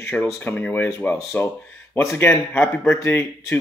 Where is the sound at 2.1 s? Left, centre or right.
Left.